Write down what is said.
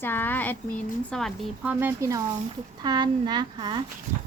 จ้าแอดมิน สวัสดีพ่อแม่พี่น้องทุกท่านนะคะ